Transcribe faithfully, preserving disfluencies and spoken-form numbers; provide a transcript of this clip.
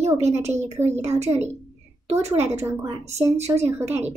右边的这一颗移到这里，多出来的砖块先收进盒盖里。